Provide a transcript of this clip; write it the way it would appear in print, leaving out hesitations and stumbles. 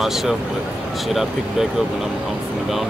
Myself, but shit, I picked back up and I'm finna go.